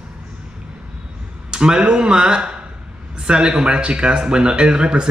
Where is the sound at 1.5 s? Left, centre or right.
Right.